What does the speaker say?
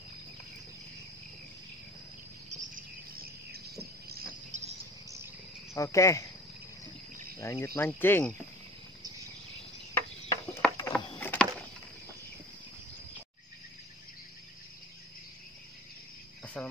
Oke, lanjut mancing.